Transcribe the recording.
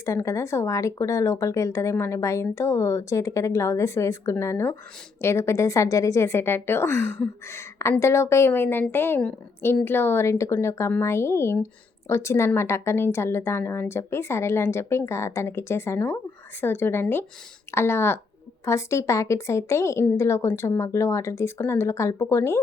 కదా, సో వాడికి కూడా లోపలికి వెళ్తుందేమో అనే భయంతో చేతికైతే గ్లౌజెస్ వేసుకున్నాను, ఏదో పెద్ద సర్జరీ చేసేటట్టు. అంతలోపే ఏమైందంటే ఇంట్లో రెంట్కుండే ఒక అమ్మాయి వచ్చిందనమాట, అక్క నేను చల్లుతాను అని చెప్పి. సరేలే అని చెప్పి ఇంకా తనకి ఇచ్చేసాను. సో చూడండి, అలా ఫస్ట్ ఈ ప్యాకెట్స్ అయితే ఇందులో కొంచెం మగ్గులో వాటర్ తీసుకొని అందులో కలుపుకొని.